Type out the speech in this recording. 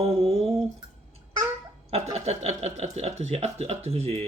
아뜨, 아뜨, 아뜨, 아뜨, 아뜨, 아뜨, 아뜨지, 아뜨, 아뜨, 그지?